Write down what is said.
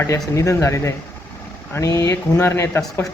असं निधन झालेलं आहे आणि एक होणार नेता स्पष्ट.